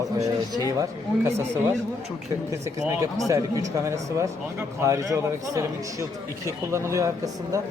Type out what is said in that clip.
Şeyi var, kasası var. 48 megapiksellik 3 kamerası var. Harici olarak Ceramic Shield 2 kullanılıyor arkasında.